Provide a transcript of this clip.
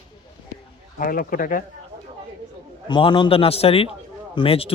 2.5 লক্ষ টাকা। মহানন্দা নার্সারির মেজ।